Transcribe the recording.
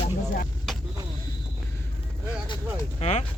হ্যাঁ।